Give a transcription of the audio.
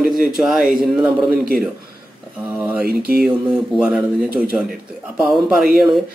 അടുത്ത് ചോദിച്ചു, ആ ഏജന്റിന്റെ നമ്പർ ഒന്ന് എനിക്ക് തരുമോ, എനിക്ക് ഒന്ന് പോകാനാണെന്ന് ഞാൻ ചോദിച്ചു അവന്റെ അടുത്ത്. അപ്പോൾ അവൻ പറയുകയാണ്,